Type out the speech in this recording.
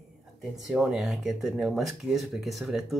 Attenzione anche al torneo maschile, perché soprattutto